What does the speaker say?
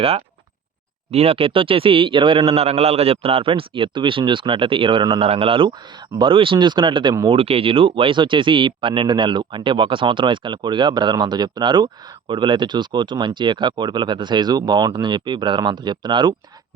దీని యొక్క ఎత్తు వచ్చేసి 22.5 అంగుళాలుగా చెప్తున్నారు ఫ్రెండ్స్. ఎత్తు విషయం చూసుకున్నట్లయితే 22.5 అంగుళాలు. బరువు విషయం చూసుకున్నట్లయితే 3 కేజీలు. వయసు వచ్చేసి 12 నెలలు, అంటే 1 సంవత్సరం వయసు కలిగిన కోడిగా బ్రదర్ మనతో చెప్తున్నారు. కోడిపిల్ల అయితే చూసుకోవచ్చు, మంచి యొక్క కోడిపిల్ల పెద్ద సైజు బాగుంటుందని చెప్పి బ్రదర్ మనతో చెప్తున్నారు.